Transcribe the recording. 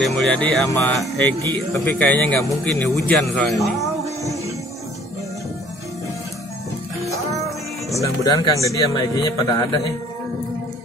Mulyadi sama Egi, tapi kayaknya nggak mungkin nih, hujan soalnya nih. Mudah-mudahan Kang Dedi sama Eginya pada ada ya.